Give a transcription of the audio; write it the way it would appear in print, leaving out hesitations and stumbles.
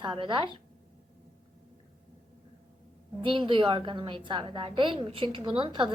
Hitap eder? Dil duyu organıma hitap eder, değil mi? Çünkü bunun tadını